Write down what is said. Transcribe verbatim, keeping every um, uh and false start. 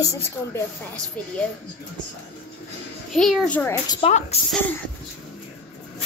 This is gonna be a fast video. Here's our Xbox.